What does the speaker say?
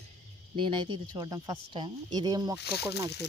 నేనైతే ఇది చూడడం ఫస్ట్ టైం. ఇదేం మొక్క కూడా నాకు తెలియదు.